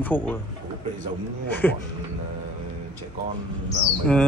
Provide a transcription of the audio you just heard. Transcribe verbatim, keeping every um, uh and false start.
Phụ. Để giống của bọn uh, trẻ con. Ừ.